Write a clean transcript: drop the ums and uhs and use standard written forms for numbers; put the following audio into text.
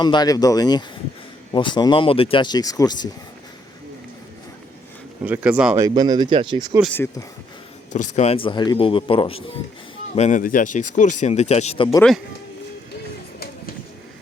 Там далі вдалині в основному дитячі екскурсії. Вже казали, якби не дитячі екскурсії, то Трускавець взагалі був би порожній. Якби не дитячі екскурсії, не дитячі табори.